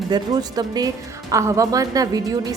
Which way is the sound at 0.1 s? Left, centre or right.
Centre.